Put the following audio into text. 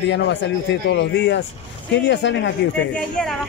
Ya no va a salir usted todos los días. ¿Qué día salen aquí ustedes? Desde ayer.